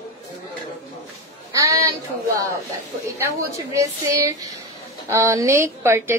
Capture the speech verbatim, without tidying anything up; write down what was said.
And wow, দেখো, এটা হচ্ছে ড্রেসের নেক পার্টে।